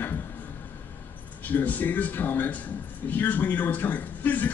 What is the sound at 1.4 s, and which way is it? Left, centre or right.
A man's voice, left.